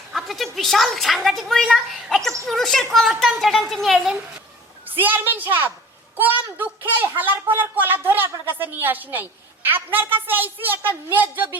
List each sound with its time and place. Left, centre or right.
0.1 s a woman's voice: centre
4.9 s a woman's voice: right